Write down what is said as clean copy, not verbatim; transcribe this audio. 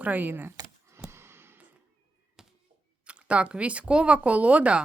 України. Так, військова колода.